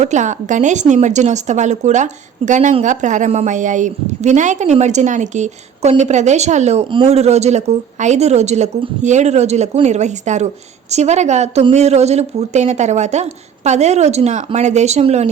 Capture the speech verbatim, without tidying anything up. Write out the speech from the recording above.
చోట్ల గణేష్ నిమజ్జనోత్సవాలు కూడా ఘనంగా ప్రారంభమయ్యాయి. వినాయక నిమజ్జనానికి కొన్ని ప్రదేశాల్లో మూడు రోజులకు, ఐదు రోజులకు, ఏడు రోజులకు నిర్వహిస్తారు. చివరగా తొమ్మిది రోజులు పూర్తయిన తర్వాత పదో రోజున మన దేశంలోని.